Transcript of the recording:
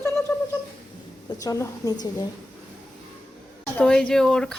চলো চলো চলো, তো চলো নিচে যাই। তো এই যে ওর।